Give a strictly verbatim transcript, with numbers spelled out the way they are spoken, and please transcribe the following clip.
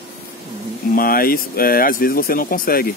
Uhum. Mas é, às vezes você não consegue.